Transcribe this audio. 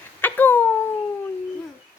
Akoi.